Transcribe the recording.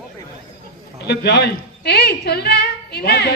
இல்ல ஜாய். ஏய் சொல்ற என்ன?